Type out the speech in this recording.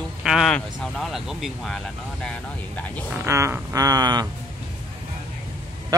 Rồi sau đó là gốm Biên Hòa là nó hiện đại nhất.